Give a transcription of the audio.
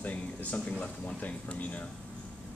Is something left wanting from you now?